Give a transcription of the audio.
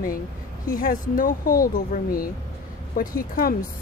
He has no hold over me, but he comes.